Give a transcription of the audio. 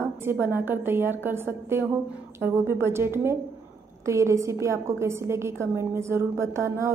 इसे बनाकर तैयार कर सकते हो और वो भी बजट में। तो ये रेसिपी आपको कैसी लगी कमेंट में ज़रूर बताना।